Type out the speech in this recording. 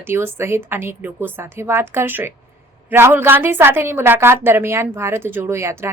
સહિત અનેક લોકો સાથે વાત કરશે. રાહુલ ગાંધી સાથેની મુલાકાત દરમિયાન ભારત જોડો યાત્રા.